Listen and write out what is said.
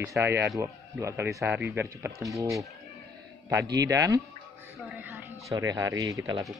Bisa ya dua kali sehari biar cepat tumbuh. Pagi dan sore hari. Sore hari kita lakukan.